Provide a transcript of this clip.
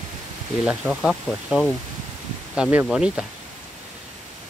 Y las hojas pues son también bonitas.